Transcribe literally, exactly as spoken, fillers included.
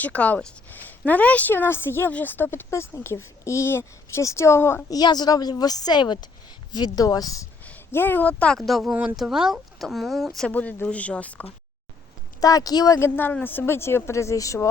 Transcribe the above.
Чекалось. Нарешті у нас є вже сто підписників, і в честь цього я зроблю ось цей от відос. Я його так довго монтував, тому це буде дуже жорстко. Так, і легендарне событие произошло.